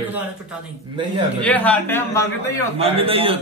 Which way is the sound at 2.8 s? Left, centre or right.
Centre.